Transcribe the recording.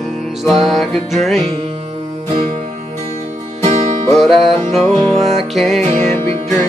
Like a dream, but I know I can't be dreaming.